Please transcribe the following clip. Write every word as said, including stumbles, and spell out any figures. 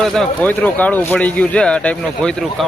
તમે ફોતરું કાળું પડી ગયું છે, આ ટાઈપનું ફોતરું.